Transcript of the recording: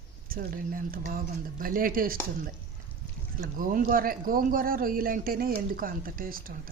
చూడండి ఎంత బాగుంది, భలే టేస్ట్ ఉంది. అసలు గోంగూర రొయ్యలు అంటేనే ఎందుకు అంత టేస్ట్ ఉంటుంది.